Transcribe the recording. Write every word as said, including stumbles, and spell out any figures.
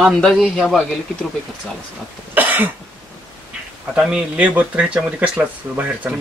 अंदाजे ह्या बागेला किती रुपये खर्च आला असेल आता? आता आम्ही लेबर तर ह्याच्यामध्ये कसलाच बाहेरचा नाही.